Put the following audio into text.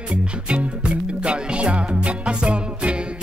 Kaisha, something.